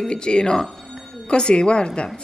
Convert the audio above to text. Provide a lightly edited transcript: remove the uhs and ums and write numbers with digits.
Vicino. Così, guarda.